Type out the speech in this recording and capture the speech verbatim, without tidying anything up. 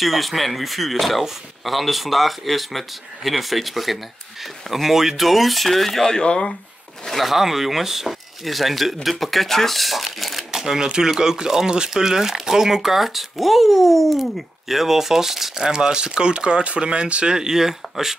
Serious Man, review yourself. We gaan dus vandaag eerst met Hidden Fates beginnen. Een mooie doosje, ja ja. En daar gaan we, jongens. Hier zijn de, de pakketjes. We hebben natuurlijk ook de andere spullen. Promokaart. Woe! Die hebben we alvast. En waar is de codekaart voor de mensen? Hier, als je.